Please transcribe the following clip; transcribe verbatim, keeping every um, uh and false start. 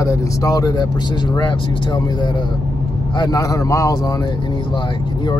That installed it at Precision Wraps, he was telling me that uh, I had nine hundred miles on it, and he's like, and he already